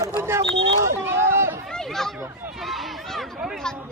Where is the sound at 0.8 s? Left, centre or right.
Right.